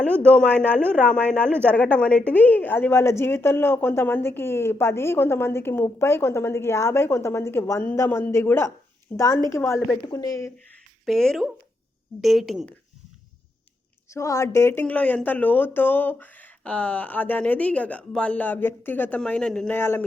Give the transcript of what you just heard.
దోమాయనాలు, రామాయణాలు జరగటం అనేటివి అది వాళ్ళ జీవితంలో కొంతమందికి 10, కొంతమందికి 30, కొంతమందికి 50, కొంతమందికి 100 మంది కూడా. దానికి వాళ్ళు పెట్టుకునే పేరు డేటింగ్. సో ఆ డేటింగ్లో ఎంత లోతో అది అనేది వాళ్ళ వ్యక్తిగతమైన నిర్ణయాల.